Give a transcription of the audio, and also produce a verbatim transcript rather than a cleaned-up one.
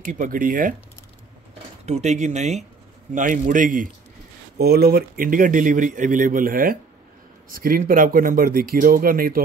की पगड़ी है, टूटेगी नहीं, ना ही मुड़ेगी। All over India delivery available है। स्क्रीन पर आपको नंबर दिख ही रहा होगा, नहीं तो।